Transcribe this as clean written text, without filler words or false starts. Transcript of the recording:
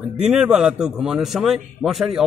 দিনের বেলাতেও ঘুমানোর সময় মশারি।